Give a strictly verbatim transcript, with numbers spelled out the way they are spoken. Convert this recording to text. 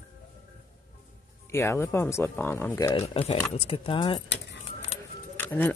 Yeah, lip balm's lip balm. I'm good. Okay, let's get that. And then